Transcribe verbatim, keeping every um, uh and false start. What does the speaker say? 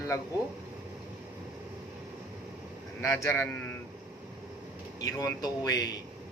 Lagu najaran iron to way.